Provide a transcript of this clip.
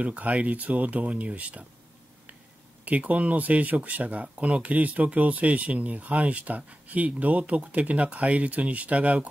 る戒律を導入した。既婚の聖職者がこのキリスト教精神に反した非道徳的な戒律に従う。